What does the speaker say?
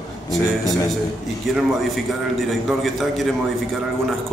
Sí. Y quieren modificar, el director que está quiere modificar algunas cosas.